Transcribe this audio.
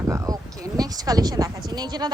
ওকে, next collection দেখাচ্ছি। Next যেটা।